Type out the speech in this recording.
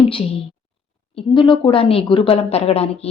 చెయ్యి. ఇందులో కూడా నీ గురుబలం పెరగడానికి.